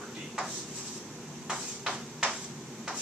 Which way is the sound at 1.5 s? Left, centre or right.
Centre.